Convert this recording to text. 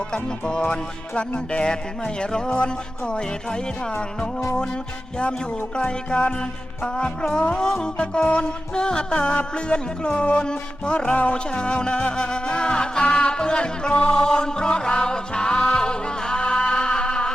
กันก่อน ครั้นแดดไม่ร้อนคอยไถทางโน้น ยามอยู่ไกลกัน ปากร้องตะโกน หน้าตาเปลื้อนโคลน เพราะเราชาวนา หน้าตาเปื้อนโคลนเพราะเราชาวนา